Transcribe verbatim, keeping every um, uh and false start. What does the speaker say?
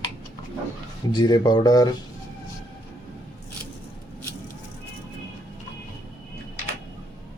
জিরে পাউডার।